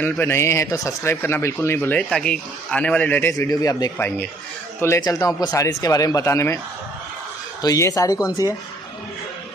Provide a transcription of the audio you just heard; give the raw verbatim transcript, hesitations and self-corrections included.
Channel पर नए हैं तो सब्सक्राइब करना बिल्कुल नहीं भूले, ताकि आने वाले लेटेस्ट वीडियो भी आप देख पाएंगे। तो ले चलता हूँ आपको साड़ीज़ के बारे में बताने में। तो ये साड़ी कौन सी है?